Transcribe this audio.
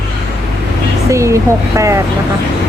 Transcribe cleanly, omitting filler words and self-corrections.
468นะคะ